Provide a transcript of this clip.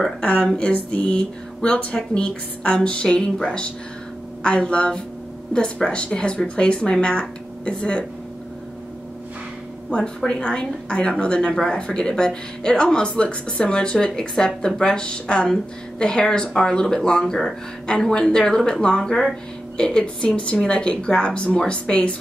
Is the Real Techniques shading brush. I love this brush. It has replaced my MAC. Is it 149? I don't know the number, I forget it, but it almost looks similar to it, except the brush, the hairs are a little bit longer, and when they're a little bit longer, it seems to me like it grabs more space.